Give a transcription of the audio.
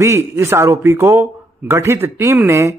भी इस आरोपी को गठित टीम ने।